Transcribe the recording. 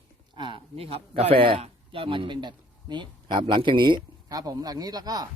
นี่ครับ กาแฟ ย่อยมาจะเป็นแบบนี้ ครับ หลังจากนี้ ครับผมหลังนี้แล้วก็